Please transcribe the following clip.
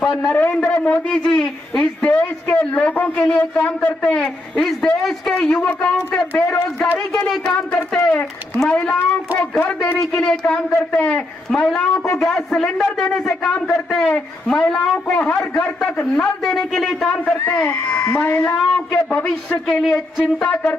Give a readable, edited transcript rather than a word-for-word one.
पर नरेंद्र मोदी जी इस देश के लोगों के लिए काम करते हैं, इस देश के युवकों के बेरोजगारी के लिए काम करते हैं, महिलाओं को घर देने के लिए काम करते हैं, महिलाओं को गैस सिलेंडर देने से काम करते हैं, महिलाओं को हर घर तक नल देने के लिए काम करते हैं, महिलाओं के भविष्य के लिए चिंता करते।